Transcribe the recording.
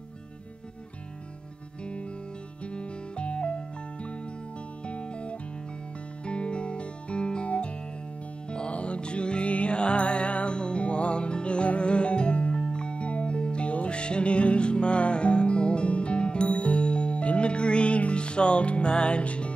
Marjorie, I am a wanderer. The ocean is my home. In the green salt magic.